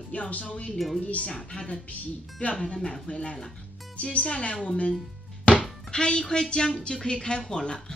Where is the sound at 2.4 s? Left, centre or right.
Left.